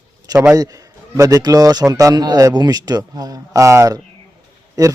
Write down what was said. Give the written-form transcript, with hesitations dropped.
সবাই বা দেখলো সন্তান ভূমিষ্ঠ। হ্যাঁ। আর এর।